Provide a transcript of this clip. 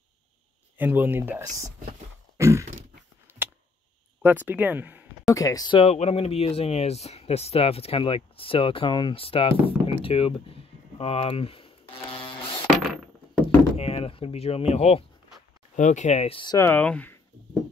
And we'll need this. Let's begin. Okay, so what I'm going to be using is this stuff. It's kind of like silicone stuff in a tube. And I'm going to be drilling me a hole. Okay, so